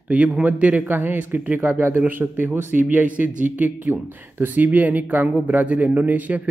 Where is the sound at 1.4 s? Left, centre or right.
Right.